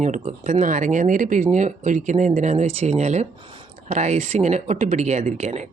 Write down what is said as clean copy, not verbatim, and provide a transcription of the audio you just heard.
കൊടുക്കും. ഇപ്പം നാരങ്ങാനീര് പിഴിഞ്ഞ് ഒഴിക്കുന്നത് എന്തിനാണെന്ന് വെച്ച് കഴിഞ്ഞാൽ റൈസ് ഇങ്ങനെ ഒട്ടിപ്പിടിക്കാതിരിക്കാനായിട്ട്.